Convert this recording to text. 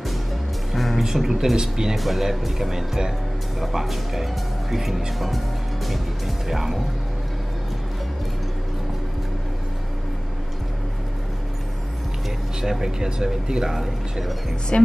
Qui ci sono tutte le spine, quelle praticamente della pancia, ok? Qui finiscono, quindi entriamo. E sempre in inclinazione 20 gradi si arriva fino in fondo.